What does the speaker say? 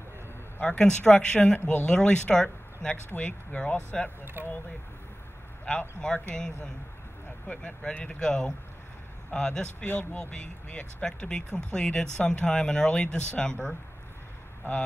Our construction will literally start next week. We're all set with all the out markings and equipment ready to go. This field will be, we expect to be completed sometime in early December.